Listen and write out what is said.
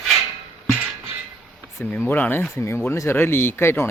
Swimming പൂളാണ്. Swimming പൂളിന് ചെറിയ ലീക്കായിട്ട്.